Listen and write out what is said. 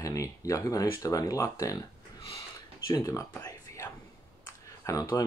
Ja hyvän ystäväni Laten syntymäpäiviä. Hän on